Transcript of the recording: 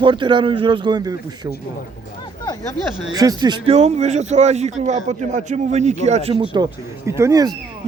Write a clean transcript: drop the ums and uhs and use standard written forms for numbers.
Czwarty rano już roz gołębie wypuścił. Tak, ja wierzę. Wszyscy śpią, wiesz, o co łazi, kurwa, a potem, a czemu wyniki, a czemu to? I to nie jest.